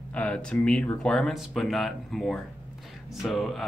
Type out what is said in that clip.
To meet requirements, but not more. So.